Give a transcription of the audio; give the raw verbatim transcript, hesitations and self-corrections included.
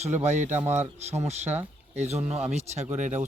আসলে ভাই এটা আমার সমস্যা, এই জন্য আমি ইচ্ছা করে এটা।